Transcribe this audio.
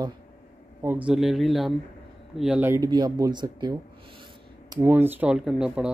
Auxiliary lamp या light भी आप बोल सकते हो, वो इंस्टॉल करना पड़ा।